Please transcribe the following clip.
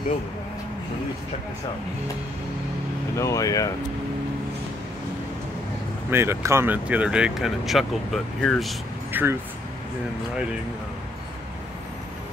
Building. Or at least check this out. I know I made a comment the other day, kind of chuckled, but here's truth in writing.